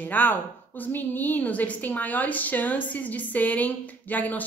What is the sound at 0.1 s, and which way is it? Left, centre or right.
A woman's voice, left.